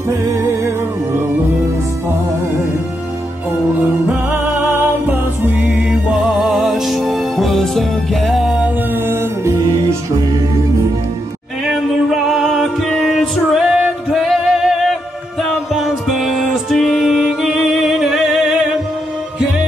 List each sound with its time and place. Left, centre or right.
4.1 s music: right; by 8.6 s centre
8.9 s music: right
11.6 s music: centre